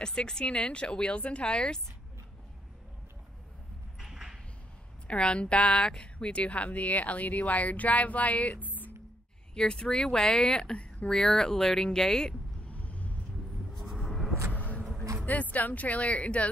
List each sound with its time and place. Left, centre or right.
0.0 s speech: left
4.0 s a sound: centre
5.0 s a woman's voice: left
9.6 s speech: centre
12.7 s vehicle: left
13.8 s vehicle: centre
14.5 s a sound: left
15.2 s a woman's voice: left